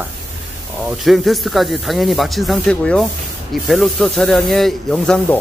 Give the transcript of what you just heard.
주행 테스트까지 당연히 마친 상태고요. 이 벨로스터 차량의 영상도